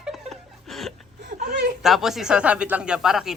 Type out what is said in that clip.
Tapos isasabit lang dyan para kita.